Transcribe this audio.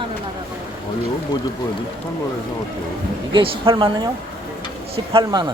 아니요, 뭐 보내도 18만 원에서 사왔죠. 이게 18만 원이요? 18만 원.